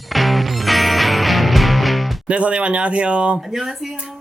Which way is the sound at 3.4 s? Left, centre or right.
Centre.